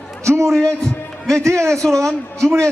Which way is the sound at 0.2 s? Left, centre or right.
Right.